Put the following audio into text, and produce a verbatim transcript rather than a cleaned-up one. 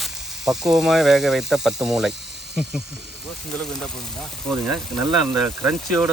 பக்குவமாக வேக வைத்த பத்து மூளை. ரோஸ்ட் இந்த அளவுக்கு வெந்தால் போதுங்களா? போதுங்க. நல்லா அந்த கிரன்ச்சியோட.